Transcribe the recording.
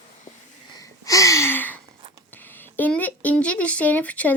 İnci dişlerini fırçalayarak.